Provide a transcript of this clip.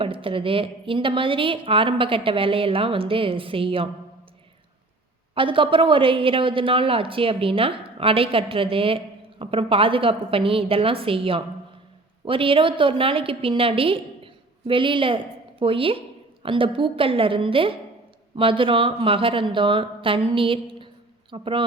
படுத்துறது, இந்த மாதிரி ஆரம்பக்கட்ட வேலையெல்லாம் வந்து செய்யும். அதுக்கப்புறம் ஒரு 20 நாள் ஆச்சு அப்படின்னா அடை கட்டுறது, அப்புறம் பாதுகாப்பு பணி இதெல்லாம் செய்யும். ஒரு 21 நாளைக்கு பின்னாடி வெளியில் போய் அந்த பூக்கள்லேருந்து மதுரம், மகரந்தம், தண்ணீர், அப்புறம்.